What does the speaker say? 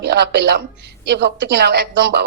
পেলাম যে ভক্ত কিনা একদম বাবা।